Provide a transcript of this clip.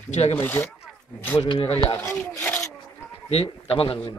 Ntchito yake maidziwa chimodzi chimene kali apa. Ndi tamanga niwena.